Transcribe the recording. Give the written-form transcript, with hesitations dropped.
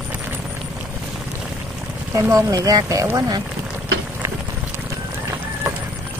Khoai môn này ra kẹo quá nè.